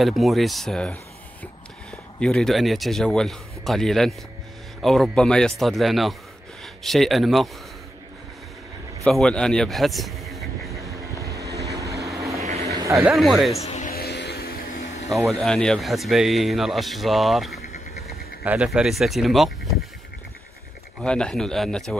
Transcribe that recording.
كلب موريس يريد أن يتجول قليلا أو ربما يصطاد لنا شيئا ما، فهو الآن يبحث. أهلا موريس، هو الآن يبحث بين الأشجار على فريسة ما، ونحن الآن.